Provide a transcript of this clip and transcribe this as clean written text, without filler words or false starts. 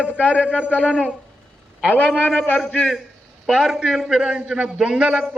కార్యకర్తలను అవమానపరిచి పార్టీలు ఫిరాయించిన దొంగలకు.